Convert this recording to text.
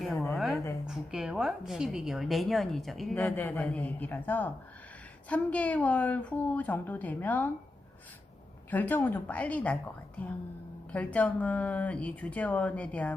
개월, 9개월, 12개월, 내년이죠. 1년 동안의 얘기라서 3개월 후 정도 되면 결정은 좀 빨리 날 것 같아요. 결정은 이 주재원에 대한